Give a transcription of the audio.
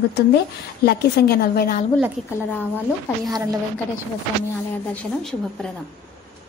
Lucky సంఖ్య 44, lucky colour ఆవాలు. పరిహారంలో వెంకటేశ్వర స్వామి ఆలయ దర్శనం శుభప్రదం.